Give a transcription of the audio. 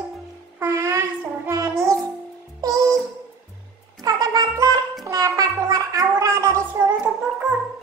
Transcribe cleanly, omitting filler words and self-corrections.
Wah, sungguh manis. Wih, Kakak Butler, kenapa keluar aura dari seluruh tubuhku?